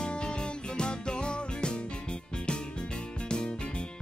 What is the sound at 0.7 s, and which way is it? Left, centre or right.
Music, left.